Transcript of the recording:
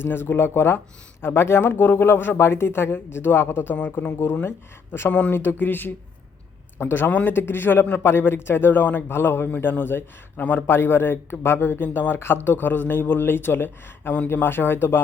বিজনেসগুলো করা। আর বাকি আমার গরুগুলো অবশ্য বাড়িতেই থাকে, যেহেতু আপাতত আমার কোনো গরু নেই। তো সমন্বিত কৃষি হলে আপনার পারিবারিক চাহিদাটা অনেক ভালোভাবে মেটানো যায়। আমার পারিবারিকভাবে কিন্তু আমার খাদ্য খরচ নেই বললেই চলে। এমনকি মাসে হয়তো বা।